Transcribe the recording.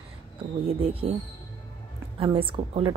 तो ये देखिए, अब मैं इसको उलट।